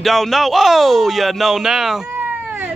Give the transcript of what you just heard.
Don't know. Oh, you know now.